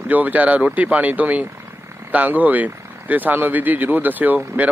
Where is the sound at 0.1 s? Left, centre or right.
Right.